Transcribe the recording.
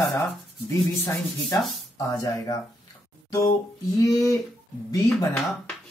B B sine theta आ जाएगा। तो ये B बना।